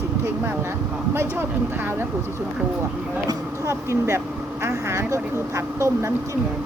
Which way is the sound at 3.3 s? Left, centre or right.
Right.